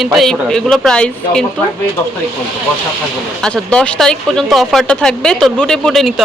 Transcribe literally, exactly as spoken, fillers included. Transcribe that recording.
কিন্তু এই এগুলো প্রাইস কিন্তু দশ তারিখ পর্যন্ত, বর্ষা থাকবে না। আচ্ছা, দশ তারিখ পর্যন্ত অফারটা থাকবে, তো লুটে পুটে নিতে।